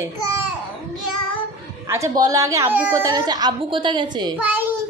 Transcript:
আচ্ছা বলো আগে, আব্বু কোথায় গেছে? আব্বু কোথায় গেছে?